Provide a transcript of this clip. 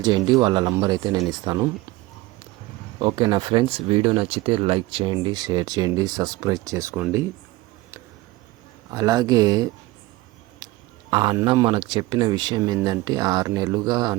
చేయండి, వాళ్ళ నంబర్ అయితే నేను ఇస్తాను. ఓకేనా ఫ్రెండ్స్, వీడియో నచ్చితే లైక్ చేయండి, షేర్ చేయండి, సబ్స్క్రైబ్ చేసుకోండి. అలాగే ఆ అన్న మనకు చెప్పిన విషయం ఏంటంటే 6 నెలలుగా.